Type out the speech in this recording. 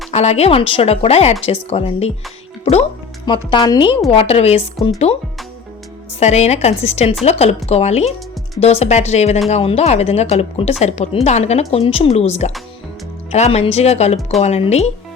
అలాగే వంట సోడా కూడా యాడ్ చేసుకోవాలండి. ఇప్పుడు మొత్తాన్ని వాటర్ వేసుకుంటూ సరైన కన్సిస్టెన్సీలో కలుపుకోవాలి. దోశ బ్యాటర్ ఏ విధంగా ఉందో ఆ విధంగా కలుపుకుంటే సరిపోతుంది. దానికన్నా కొంచెం లూజ్గా అలా మంచిగా కలుపుకోవాలండి.